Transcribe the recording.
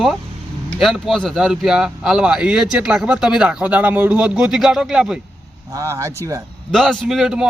એને 5,000 રૂપિયા આલવા. એ ચેટલા ખબર? તમે આખો દાડા મોડું હોત ગોતી કાઢો કે ભાઈ. હા, સાચી વાત. 10 મિનિટમાં.